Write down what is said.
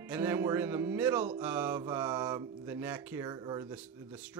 And then we're in the middle of the neck here, or the string.